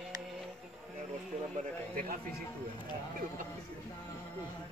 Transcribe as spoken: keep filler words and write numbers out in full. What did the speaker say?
Teki a fisi tu.